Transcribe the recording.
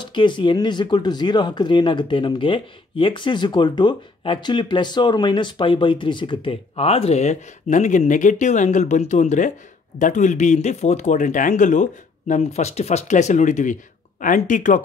Case n is equal to 0 ಹಾಕಿದ್ರೆ ಏನಾಗುತ್ತೆ ನಮಗೆ? X is equal to actually plus or minus pi by 3 ಸಿಗುತ್ತೆ. ಆದರೆ ನನಗೆ ನೆಗೆಟಿವ್ ಆ್ಯಂಗಲ್ ಬಂತು ಅಂದರೆ that will be in the fourth quadrant. Angle ನಮ್ಗೆ ಫಸ್ಟ್ ಕ್ಲಾಸಲ್ಲಿ ನೋಡಿದ್ದೀವಿ, ಆ್ಯಂಟಿ ಕ್ಲಾಕ್.